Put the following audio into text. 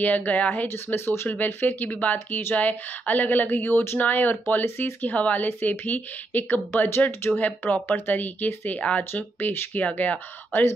गया है, जिसमें सोशल वेलफेयर की भी बात की जाए, अलग अलग योजनाएं और पॉलिसीज़ के हवाले से भी एक बजट जो है प्रॉपर तरीके से आज पेश किया गया। और इस